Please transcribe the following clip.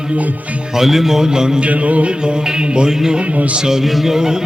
Halim olan gel oğlan, boynuma sarıl.